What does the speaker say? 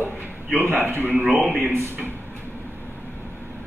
You'll have to enroll me in.